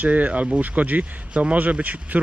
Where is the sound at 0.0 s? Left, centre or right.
Right.